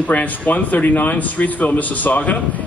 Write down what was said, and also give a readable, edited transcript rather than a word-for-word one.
Branch 139, Streetsville, Mississauga.